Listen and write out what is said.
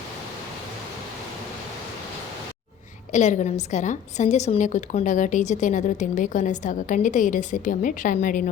ಎಲ್ಲರಿಗೂ ನಮಸ್ಕಾರ. ಸಂಜೆ ಸುಮ್ಮನೆ ಕೂತ್ಕೊಂಡಾಗ ಟೀ ಜೊತೆ ಏನಾದರೂ ತಿನ್ನಬೇಕು ಅನ್ನಿಸ್ದಾಗ ಖಂಡಿತ ಈ ರೆಸಿಪಿ ಒಮ್ಮೆ ಟ್ರೈ ಮಾಡಿ ನೋಡಿ.